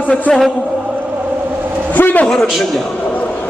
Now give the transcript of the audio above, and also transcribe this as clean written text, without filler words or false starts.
Цього винагородження.